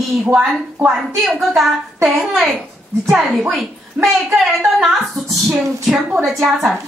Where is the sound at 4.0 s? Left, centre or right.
Right.